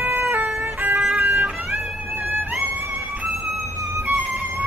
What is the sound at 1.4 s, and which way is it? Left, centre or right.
Music, centre.